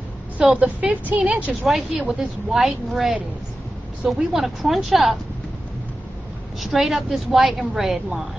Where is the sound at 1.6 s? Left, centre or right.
Centre.